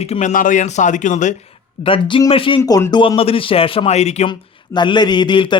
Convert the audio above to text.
എന്നറിയാൻ സാധിക്കുന്നത്. Dredging machine കൊണ്ടുവന്നതിന് ശേഷമായിരിക്കും നല്ല രീതിയിൽ.